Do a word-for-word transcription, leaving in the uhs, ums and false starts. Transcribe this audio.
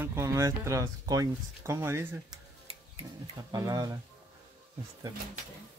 Con nuestros coins, ¿cómo dice esta palabra? Este.